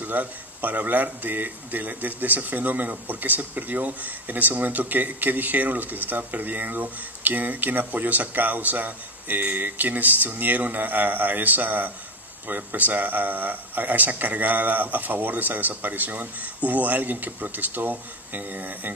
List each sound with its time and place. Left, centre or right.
0.0 s speech: right